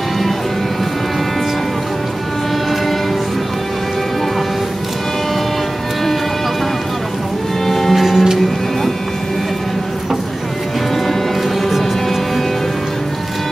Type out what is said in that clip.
(no speech)